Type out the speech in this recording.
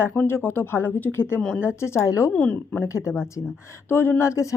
এখন যে কত ভালো কিছু খেতে মন যাচ্ছে, চাইলেও মন মানে খেতে পারছি না। তো ওই জন্য আজকে।